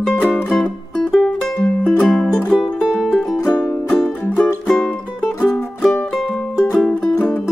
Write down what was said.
(no speech)